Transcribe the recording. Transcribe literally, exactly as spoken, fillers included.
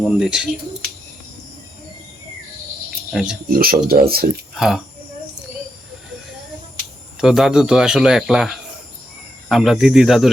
মন্দির। এই যে। সজ্জা আছে। হ্যাঁ, তো দাদু তো আসলে একলা, আমরা দিদি দাদুর।